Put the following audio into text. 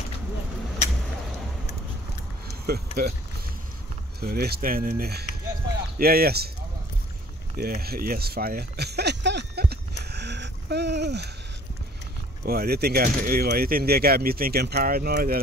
So they're standing there. Yes, fire. Yeah, yes. Yeah, yes, fire. Boy, they think they got me thinking paranoid that